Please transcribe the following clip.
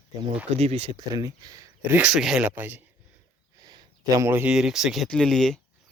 त्यामुळं कधी बी शेतकऱ्यांनी रिक्स घ्यायला पाहिजे. त्यामुळं ही रिक्स घेतलेली आहे.